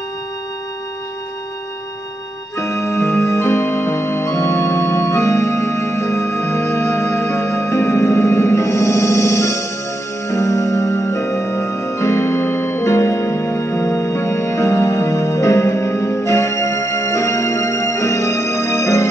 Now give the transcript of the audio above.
(no speech)